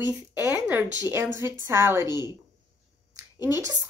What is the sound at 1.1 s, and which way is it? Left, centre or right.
Speech, right.